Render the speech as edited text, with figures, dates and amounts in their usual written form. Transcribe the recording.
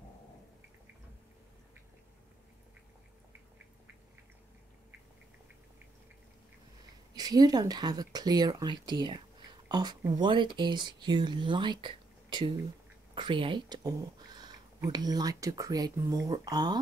If you don't have a clear idea of what it is you like to create or would like to create more of,